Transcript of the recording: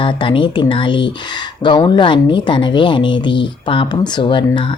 తనే తినాలి, గౌన్లు అన్నీ తనవే అనేది. పాపం సువర్ణ.